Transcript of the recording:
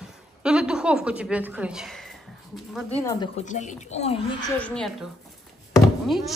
Или духовку тебе открыть? Воды надо хоть налить. Ой, ничего ж нету. Ничего.